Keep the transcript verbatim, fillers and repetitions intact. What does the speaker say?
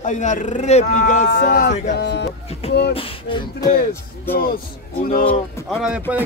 Hay una réplica exacta. Por en tres, dos, uno. Ahora después de